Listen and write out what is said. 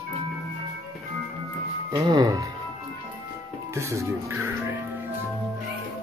This is getting crazy.